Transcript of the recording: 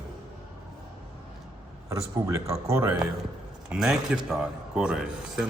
Республіка Корея, не Китай, Корея. Все.